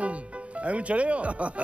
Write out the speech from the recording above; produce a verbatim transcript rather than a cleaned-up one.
¿Algún choreo?